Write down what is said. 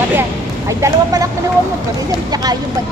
Ay, dalawa pala kinuha mo. Pag tsaka yung.